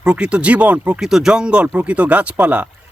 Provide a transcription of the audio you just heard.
প্রকৃত জীবন, প্রকৃত জঙ্গল, প্রকৃত গাছপালা।